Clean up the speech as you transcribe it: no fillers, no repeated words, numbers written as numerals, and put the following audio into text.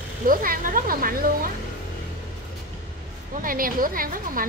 Lửa than nó rất là mạnh luôn á. Con này nẹt lửa than rất là mạnh.